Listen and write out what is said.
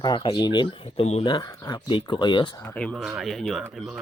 Kakainin. Ito muna, update ko kayo sa aking mga, ayan yung aking mga